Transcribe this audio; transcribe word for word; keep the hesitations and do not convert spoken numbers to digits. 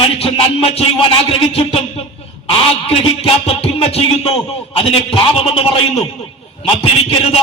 മനുഷ്യൻ നന്മ ചെയ്യുവാൻ ആഗ്രഹിച്ചിട്ടും ആഗ്രഹിക്കാത്ത തിന്മ ചെയ്യുന്നു, അതിനെ പാപമെന്ന് പറയുന്നു. മദ്യപിക്കരുത്.